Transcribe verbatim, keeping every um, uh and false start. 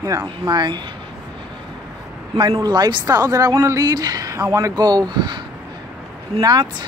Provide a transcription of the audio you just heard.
You know, my, my new lifestyle that I wanna lead. I wanna go not